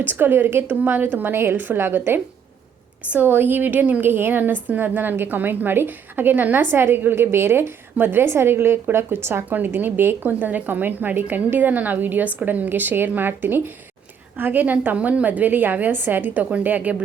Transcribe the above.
ಕುಚ್ಚು ಕಲಿಯೋರಿಗೆ ತುಂಬ ಅಂದರೆ ತುಂಬಾ ಹೆಲ್ಪ್ಫುಲ್ ಆಗುತ್ತೆ. ಸೊ ಈ ವಿಡಿಯೋ ನಿಮಗೆ ಏನು ಅನ್ನಿಸ್ತು ಅನ್ನೋದನ್ನ ನನಗೆ ಕಮೆಂಟ್ ಮಾಡಿ. ಹಾಗೆ ನನ್ನ ಸ್ಯಾರಿಗಳಿಗೆ, ಬೇರೆ ಮದುವೆ ಸ್ಯಾರಿಗಳಿಗೆ ಕೂಡ ಕುಚ್ಚು ಹಾಕ್ಕೊಂಡಿದ್ದೀನಿ. ಬೇಕು ಅಂತಂದರೆ ಕಮೆಂಟ್ ಮಾಡಿ, ಖಂಡಿತ ನಾನು ಆ ವೀಡಿಯೋಸ್ ಕೂಡ ನಿಮಗೆ ಶೇರ್ ಮಾಡ್ತೀನಿ. ಹಾಗೆ ನನ್ನ ತಮ್ಮನ ಮದುವೆಲಿ ಯಾವ್ಯಾವ ಸ್ಯಾರಿ ತೊಗೊಂಡೆ, ಹಾಗೆ.